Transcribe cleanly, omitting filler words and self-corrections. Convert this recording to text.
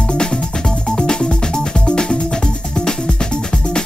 (no speech)